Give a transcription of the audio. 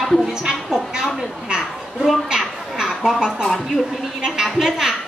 ทรูวิชั่น691 ค่ะ ร่วมกับค่ะบขสที่อยู่ที่นี่นะคะ เพื่อจะ